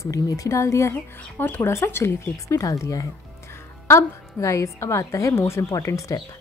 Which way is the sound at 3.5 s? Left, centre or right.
Left.